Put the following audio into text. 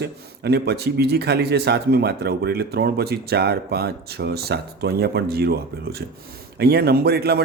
અને પછી બીજી ખાલી છે સાતમી માત્રા ઉપર, એટલે 3 પછી 4, 5, 6, 7, તો અહીંયા પણ 0 આપેલો છે. અહીંયા નંબર એટલા માટે.